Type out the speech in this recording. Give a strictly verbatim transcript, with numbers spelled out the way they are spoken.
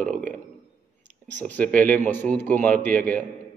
हो गया। सबसे पहले मसूद को मार दिया गया।